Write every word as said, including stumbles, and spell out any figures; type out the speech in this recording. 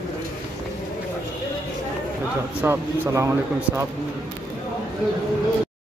साहब सलाम अलैकुम साहब।